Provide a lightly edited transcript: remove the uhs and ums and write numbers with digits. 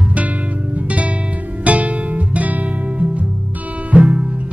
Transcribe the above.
(no speech)